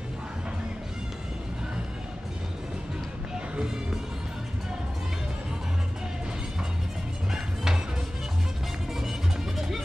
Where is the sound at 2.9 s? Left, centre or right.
Right.